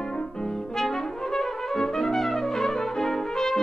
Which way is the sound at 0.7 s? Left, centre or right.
Centre.